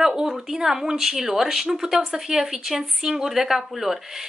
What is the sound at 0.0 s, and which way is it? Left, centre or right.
Speech, right.